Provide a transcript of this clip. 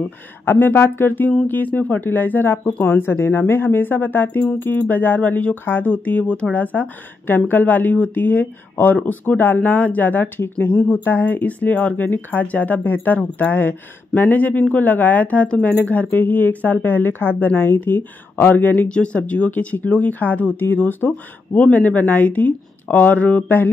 अब मैं बात करती हूँ कि इसमें फर्टिलाइज़र आपको कौन सा देना। मैं हमेशा बताती हूँ कि बाज़ार वाली जो खाद होती है वो थोड़ा सा केमिकल वाली होती है और उसको डालना ज़्यादा ठीक नहीं होता है, इसलिए ऑर्गेनिक खाद ज़्यादा बेहतर होता है। मैंने जब इनको लगाया था तो मैंने घर पे ही एक साल पहले खाद बनाई थी, ऑर्गेनिक जो सब्जियों के छिलकों की खाद होती है दोस्तों, वो मैंने बनाई थी। और पहली